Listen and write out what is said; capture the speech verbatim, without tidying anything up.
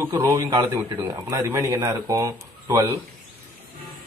ரோவையும் காலத்தையும் விட்டுடுங்க. அப்படின்னா ரிமைனிங் என்ன இருக்கும்? டுவெல்.